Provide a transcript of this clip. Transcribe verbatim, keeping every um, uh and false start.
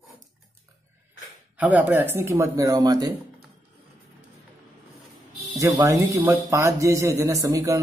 હવે આપણે એક્સની કિંમત મેળવવા માટે જે વાયની કિંમત પાંચ જે છે, જેને સમીકરણ.